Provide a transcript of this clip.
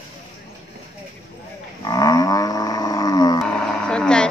สนใจ